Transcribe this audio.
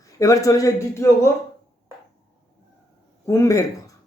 এবার চলে যাই দ্বিতীয় ঘর, কুম্ভের ঘর।